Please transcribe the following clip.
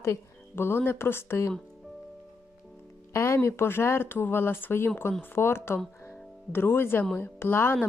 Було непростим. Емі пожертвувала своїм комфортом, друзями, планами.